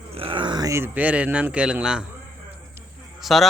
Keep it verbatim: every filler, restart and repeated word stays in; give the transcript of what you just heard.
இது பேர் என்னன்னு கேளுங்களேன். சொரா.